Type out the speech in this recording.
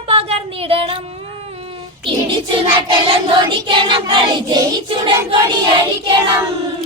പകർന്നിടണം. ഇടിച്ചു നട്ടെല്ലാം നൊടിക്കണം, കളി ജയിച്ചുടൻ കൊടി അഴിക്കണം.